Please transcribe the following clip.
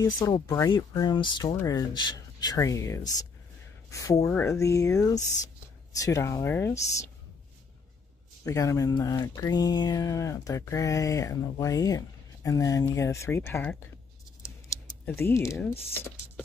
These little Brightroom storage trays. 4 of these, $2. We got them in the green, the gray, and the white. And then you get a 3-pack of these.